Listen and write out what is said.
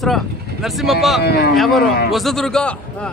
Narasimhappa. ಯಾವೂರು? Hosadurga.